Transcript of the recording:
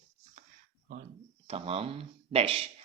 Tamam. 5.